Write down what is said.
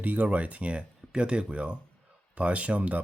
Legal writing의 뼈대고요. 바 시험 다.